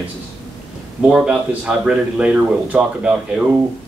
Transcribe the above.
More about this hybridity later. We'll talk about Heu.